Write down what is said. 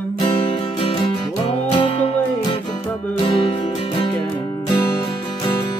Walk away from troubles if you can.